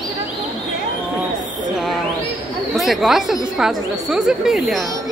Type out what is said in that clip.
Nossa! Você gosta dos quadros da Suzy, filha?